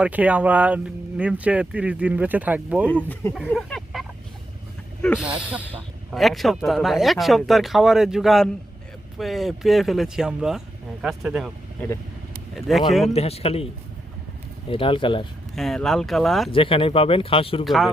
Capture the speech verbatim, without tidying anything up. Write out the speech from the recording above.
খেয়ে আমরা নিমচে তিরিশ দিন বেঁচে থাকবো। এক সপ্তাহ না, এক সপ্তাহের খাবারের যোগান পেয়ে- পেয়ে ফেলেছি আমরা। হ্যাঁ, কাছটা দেখো, এটা দেখেন। দেহাস খালি এই লাল কালার। হ্যাঁ, লাল কালার। যেখানেই পাবেন খাওয়া শুরু করবেন।